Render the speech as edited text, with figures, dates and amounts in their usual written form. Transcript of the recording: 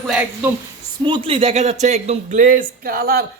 একদম স্মুথলি দেখা যাচ্ছে, একদম গ্লেজ কালার।